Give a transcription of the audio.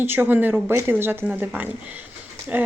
Нічого не робити і лежати на дивані.